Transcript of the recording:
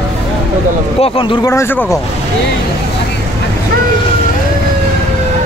কখন দুর্ঘটনা হয়েছে? কখন?